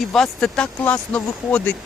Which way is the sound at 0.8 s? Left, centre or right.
Left.